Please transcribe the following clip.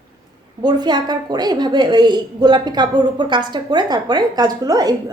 বরফি আকার করে এভাবে এই গোলাপি কাপড়ের উপর কাজটা করে তারপরে কাজগুলো এই।